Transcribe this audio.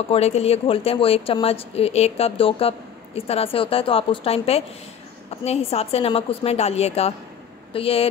पकौड़े के लिए घोलते हैं वो 1 चम्मच, 1 कप, 2 कप इस तरह से होता है। तो आप उस टाइम पे अपने हिसाब से नमक उसमें डालिएगा। तो ये।